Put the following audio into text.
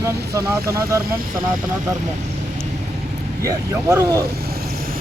సనాతన ధర్మం, సనాతన ధర్మం. ఎవరు?